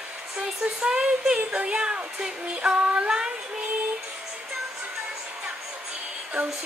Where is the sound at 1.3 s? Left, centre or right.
Right.